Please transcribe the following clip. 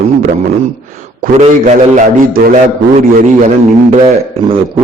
பிரம்மனும் குறை கடல் அடி தொழ கூர் எரி என நின்ற.